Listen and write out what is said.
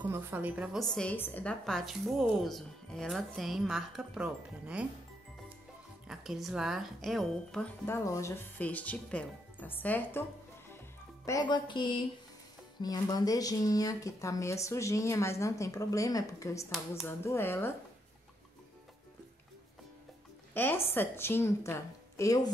Como eu falei pra vocês, é da Paty Buoso. Ela tem marca própria, né? Aqueles lá é OPA da loja Festipel, tá certo? Pego aqui minha bandejinha, que tá meio sujinha, mas não tem problema, é porque eu estava usando ela. Essa tinta, eu